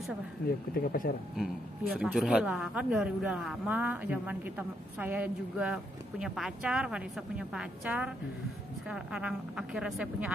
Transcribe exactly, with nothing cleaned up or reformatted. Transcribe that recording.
Apa? Iya, ketika pacaran. Ya Hmm, sering curhat. Pastilah, kan dari udah lama, zaman kita, saya juga punya pacar, Vanessa punya pacar. Hmm. Sekarang akhirnya saya punya.